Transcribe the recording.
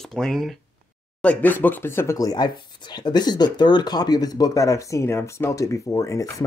Explain. Like this book specifically, this is the third copy of this book that I've seen, and I've smelt it before, and it smells.